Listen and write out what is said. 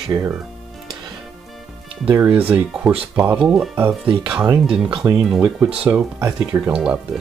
Share. There is a coarse bottle of the Kind and Clean liquid soap. I think you're going to love this.